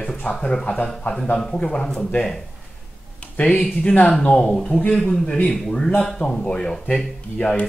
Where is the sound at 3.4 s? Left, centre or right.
Left.